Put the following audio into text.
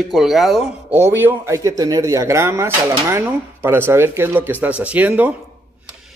Colgado, obvio, hay que tener diagramas a la mano para saber qué es lo que estás haciendo.